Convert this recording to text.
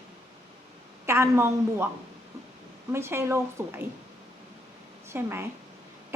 การมองบวก ไม่ใช่โลกสวย ใช่ไหม